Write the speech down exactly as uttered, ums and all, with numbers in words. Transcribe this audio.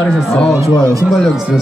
아, 좋아요. 순발력 있으셨어요.